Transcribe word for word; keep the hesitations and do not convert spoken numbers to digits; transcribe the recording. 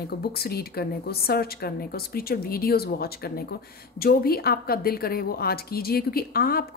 को, books read करने को, सर्च करने को, spiritual videos watch करने को, जो भी आपका दिल करे वो आज कीजिए, क्योंकि आप।